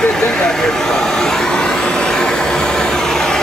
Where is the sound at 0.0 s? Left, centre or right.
Centre.